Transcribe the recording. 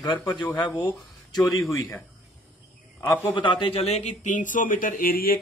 घर पर जो है वो चोरी हुई है। आपको बताते चलें कि 300 मीटर एरिया।